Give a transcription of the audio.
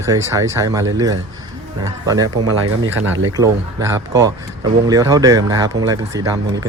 เคยใช้ใช้มาเรื่อยๆ นะตอนนี้พวงมาลัยก็มีขนาดเล็กลงนะครับ ก็แต่วงเลี้ยวเท่าเดิมนะครับพวงมาลัยเป็นสีดำตรงนี้เป็น